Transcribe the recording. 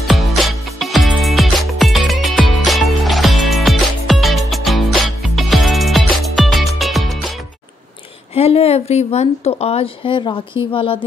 Hello everyone, तो आज है राखी वाला दिन।